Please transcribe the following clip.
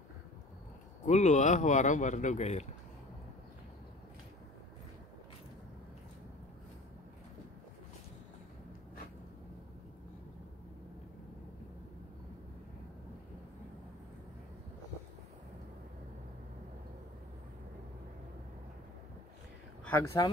كله أهوار برضو غير. حق.